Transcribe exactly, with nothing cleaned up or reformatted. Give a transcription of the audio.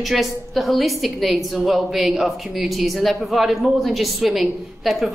Address the holistic needs and well-being of communities, and they provided more than just swimming. They provided